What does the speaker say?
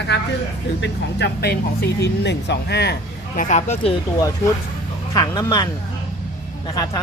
นะครับซึ่งถือเป็นของจำเป็นของ CT 125นะครับก็คือตัวชุดถังน้ำมัน นะครับ